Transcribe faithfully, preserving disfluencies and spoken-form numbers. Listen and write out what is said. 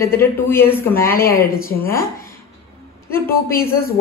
கிட்டத்தட்ட டூ இயர்ஸ்க்கு மேலே ஆயிடுச்சுங்க. இது டூ பீசஸ்.